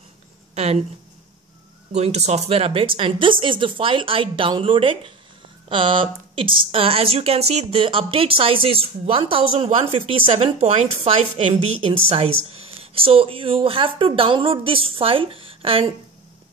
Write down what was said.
And going to software updates, and this is the file I downloaded. It's as you can see, the update size is 1157.5 MB in size. So you have to download this file and